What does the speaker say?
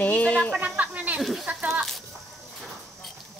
Berapa nampak nenek satu?